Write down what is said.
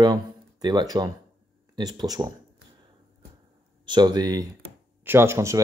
The electron is +1. So the charge conservation.